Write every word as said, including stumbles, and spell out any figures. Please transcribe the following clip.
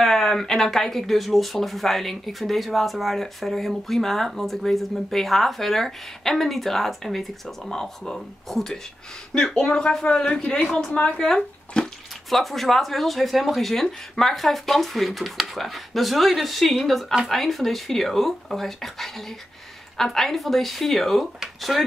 Um, en dan kijk ik dus los van de vervuiling. Ik vind deze waterwaarde verder helemaal prima. Want ik weet dat mijn pH verder en mijn nitraat en weet ik dat allemaal gewoon goed is. Nu, om er nog even een leuk idee van te maken. Vlak voor zijn waterwissels heeft helemaal geen zin. Maar ik ga even plantvoeding toevoegen. Dan zul je dus zien dat aan het einde van deze video... Oh, hij is echt bijna leeg. Aan het einde van deze video zul je